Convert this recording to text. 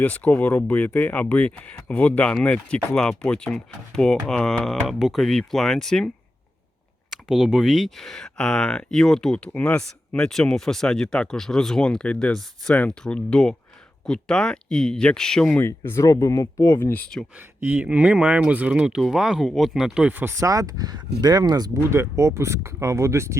Обов'язково робити, аби вода не тікла потім по боковій планці, по лобовій. І отут у нас на цьому фасаді також розгонка йде з центру до кута. І якщо ми зробимо повністю, і ми маємо звернути увагу от на той фасад, де в нас буде опуск водостіків.